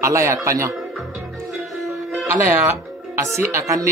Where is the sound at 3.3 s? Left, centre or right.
Right.